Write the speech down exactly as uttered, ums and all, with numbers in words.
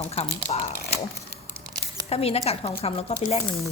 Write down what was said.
องคำเปล่า ถ้ามีหน้ากากทองคำเราก็ไปแลกหนึ่ง